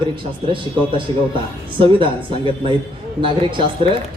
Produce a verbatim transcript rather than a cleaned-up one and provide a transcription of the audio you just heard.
नागरिकशास्त्र शिकवता शिकवता संविधान सांगत नाहीत. नागरिकशास्त्र.